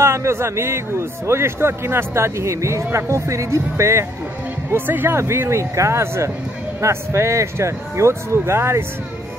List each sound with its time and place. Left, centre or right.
0.0 s a man's voice: right
4.7 s a man's voice: right